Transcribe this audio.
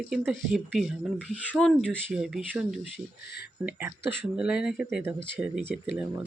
কিন্তু হেভি হয়, মানে ভীষণ জুসি হয়, ভীষণ জুসি, মানে এত সুন্দর লাগে না খেতে। দেখো ছেড়ে দিয়েছে তেলের মধ্যে।